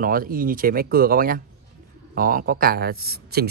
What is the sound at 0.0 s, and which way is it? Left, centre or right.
Speech, right.